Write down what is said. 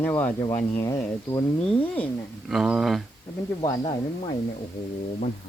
เนี่ยว่าจะหว่านแหไอ้ตัวนี้นะ อ๋อ แล้วมันจะหว่านได้หรือไม่เนี่ยโอ้โหมันหา